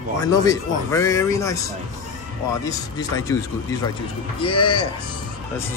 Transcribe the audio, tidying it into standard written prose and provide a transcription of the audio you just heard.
Wow, I love it. Wow, very, very nice. Wow, this raichu is good. This raichu is good. Yes. Let's